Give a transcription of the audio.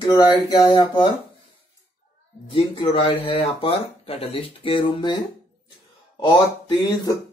Chloride क्या है यहाँ पर? जिंक क्लोराइड है यहाँ पर कैटलिस्ट के रूप में, और 300।